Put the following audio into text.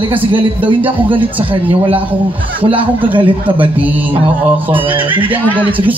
Kasi galit daw. Hindi ako galit sa kanya. Wala akong kagalit na bading. Oo, correct. Hindi ako galit sa gusto.